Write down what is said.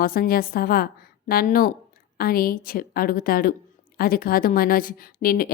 మోసం చేస్తావా నన్ను అని అడుగుతాడు. అది కాదు మనోజ్, నిన్ను.